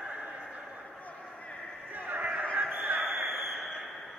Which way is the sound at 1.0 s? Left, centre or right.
Left.